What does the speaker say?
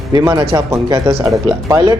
विमानाच्या पंख्यातच अडकला. पायलट.